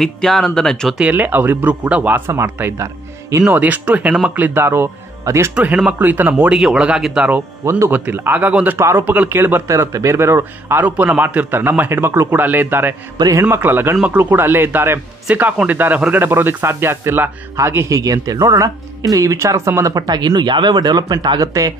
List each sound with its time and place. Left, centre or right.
0.0 s speech: centre
0.9 s a man's voice: centre
2.3 s speech: right
3.4 s a man's voice: centre; by 5.5 s right
5.5 s a man's voice: centre
6.5 s speech: centre
7.9 s a man's voice: right
9.7 s a man's voice: right
17.8 s speech: right
19.3 s speech: right